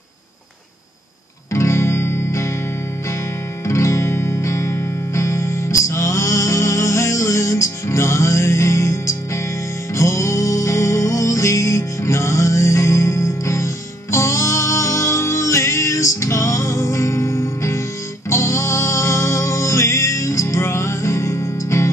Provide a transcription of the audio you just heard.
Silent night, holy night, all is calm, all is bright.